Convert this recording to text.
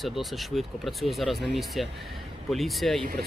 Досить швидко. Працює зараз на місці поліція і працює.